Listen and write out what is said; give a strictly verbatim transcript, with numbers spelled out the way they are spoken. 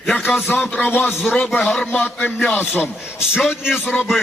Яка завтра вас зробить гарматним м'ясом. Сьогодні зробив.